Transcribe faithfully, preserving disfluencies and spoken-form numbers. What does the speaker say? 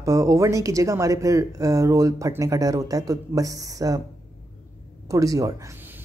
Over नहीं कीजिएगा, हमारे फिर रोल फटने का डर होता है, तो बस थोड़ी सी और।